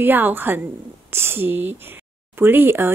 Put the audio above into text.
要很其不利而。